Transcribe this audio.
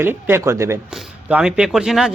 Pay করে দেবেন। তো আমি পে করছি না।